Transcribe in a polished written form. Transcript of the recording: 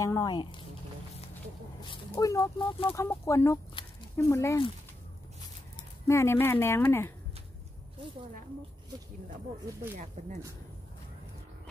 งหน่อย อุ้ย นก นก นก เขามากวนนก ยามมื้อแลง แม่เนี่ย แม่แหนงมันเนี่ย โอ้ย บ่ละ บ่กินละ บ่อึดบ่อยากปานนั้น